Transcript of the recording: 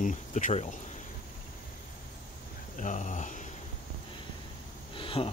The trail.